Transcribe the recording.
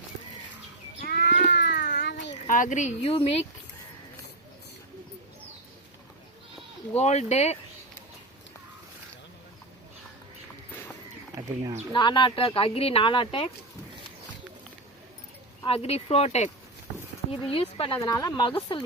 Agri humic gold, Nanotech, agri Nanotech, agri Protech இது use பண்ணதுனால மகசூல்.